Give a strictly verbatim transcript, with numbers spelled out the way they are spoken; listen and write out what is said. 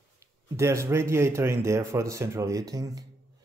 There's radiator in there for the central heating.